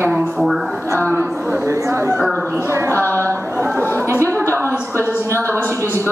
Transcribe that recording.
Preparing for early. If you've ever done one of these quizzes, you know that what you do is you go